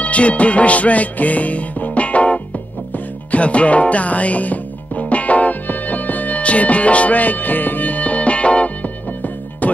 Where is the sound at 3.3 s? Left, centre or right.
Left.